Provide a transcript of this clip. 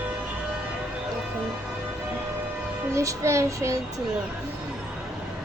তখন পুলিশরা এসেছিল।